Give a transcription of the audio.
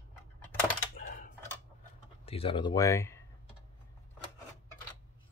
These out of the way.